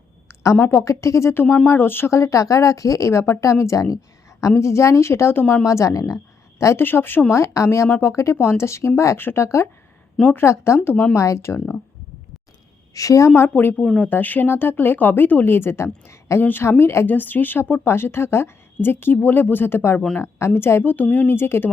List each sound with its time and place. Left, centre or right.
0.7 s speech: left
1.3 s speech: left
2.0 s speech: left
4.6 s speech: left
5.6 s speech: left
6.7 s speech: left
7.3 s speech: left
12.9 s speech: left
13.5 s speech: left
13.7 s speech: centre
14.0 s speech: left
17.1 s speech: left
20.9 s speech: left